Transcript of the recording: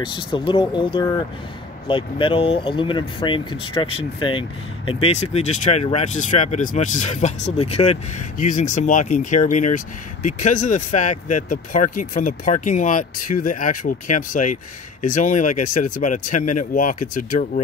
It's just a little older, like metal aluminum frame construction thing, and basically just tried to ratchet strap it as much as I possibly could using some locking carabiners. Because of the fact that the parking from the parking lot to the actual campsite is only, like I said, it's about a 10-minute walk. It's a dirt road.